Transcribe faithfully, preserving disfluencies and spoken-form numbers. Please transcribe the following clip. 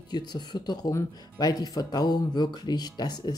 Video zur Fütterung, weil die Verdauung wirklich das ist,